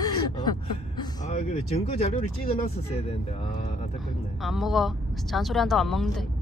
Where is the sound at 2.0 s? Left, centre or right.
Left.